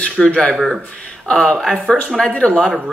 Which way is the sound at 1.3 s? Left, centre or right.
Centre.